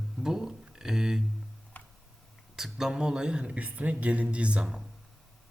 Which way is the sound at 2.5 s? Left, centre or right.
Centre.